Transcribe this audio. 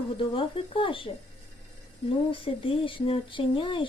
Нагодував і каже: "Ну, сидиш, не одчиняєш.